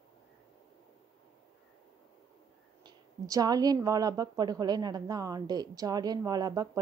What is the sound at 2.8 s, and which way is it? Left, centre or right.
A woman's voice, centre.